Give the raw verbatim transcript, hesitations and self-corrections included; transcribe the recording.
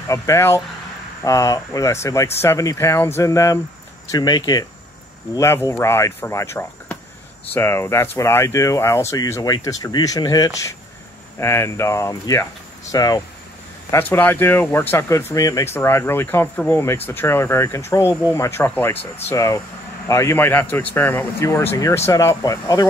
About, uh, what did I say, like seventy pounds in them to make it level ride for my truck. So that's what I do. I also use a weight distribution hitch, and um, yeah, so that's what I do. Works out good for me. It makes the ride really comfortable, makes the trailer very controllable. My truck likes it. So uh, you might have to experiment with yours and your setup, but otherwise,